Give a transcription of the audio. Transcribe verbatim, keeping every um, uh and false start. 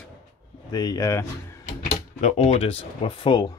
The, uh, the orders were full.